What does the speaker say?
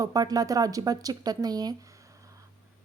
पोळपाटला तर अजिबात चिकटत नाही आहे.